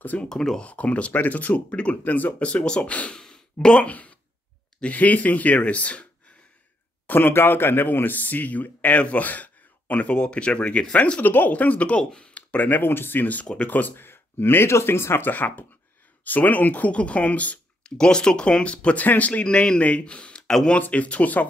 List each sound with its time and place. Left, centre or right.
0.3 s speech: centre
0.6 s speech: left
3.1 s sigh: centre
3.8 s speech: left
7.1 s speech: left
11.1 s speech: left
12.0 s speech: left
12.8 s speech: left
15.3 s speech: left
17.8 s speech: left
18.9 s speech: left
19.4 s speech: left